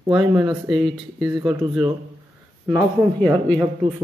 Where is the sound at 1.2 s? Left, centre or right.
Centre.